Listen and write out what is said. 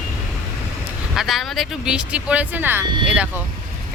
আর তার মধ্যে একটু বৃষ্টি পড়েছে না, এই দেখো।